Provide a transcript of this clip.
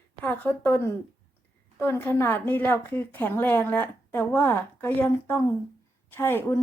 ถ้าเขาต้นขนาดนี้แล้วคือแข็งแรงแล้ว แต่ว่าก็ยังต้องใช้อุณ